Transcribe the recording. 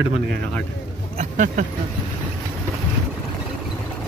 बन गए 8।